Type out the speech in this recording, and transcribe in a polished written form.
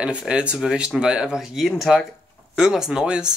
NFL zu berichten, weil einfach jeden Tag irgendwas Neues.